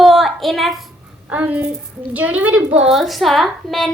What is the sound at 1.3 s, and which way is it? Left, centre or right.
A child's voice, centre.